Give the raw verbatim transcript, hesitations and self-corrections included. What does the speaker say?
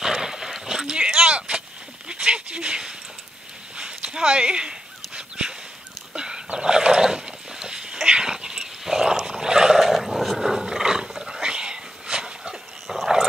Yeah! Protect me. Hi.